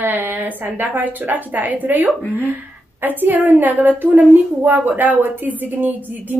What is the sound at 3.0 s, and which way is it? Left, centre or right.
A woman's voice, right.